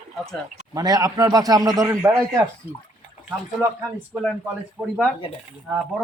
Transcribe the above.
আচ্ছা, মানে আপনার বাসা আমরা ধরেন বেড়াইতে আসছি, Shamsul Haque Khan school and college পরিবার, বড়।